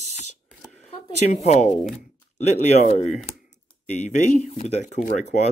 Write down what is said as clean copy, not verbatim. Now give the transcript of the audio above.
Tympole, Litleo, Eevee with that cool Rayquaza.